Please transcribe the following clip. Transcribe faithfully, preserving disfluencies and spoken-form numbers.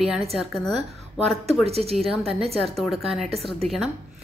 ചേർക്കുന്നത്. വറുത്ത് പൊടിച്ച ജീരകം തന്നെ ചേർത്ത് കൊടുക്കാനായിട്ട് ശ്രദ്ധിക്കണം.